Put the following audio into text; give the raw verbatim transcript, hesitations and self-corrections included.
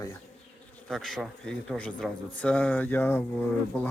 Так що її теж зразу. Це я в Болгарії.